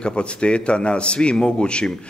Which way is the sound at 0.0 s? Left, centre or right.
Left.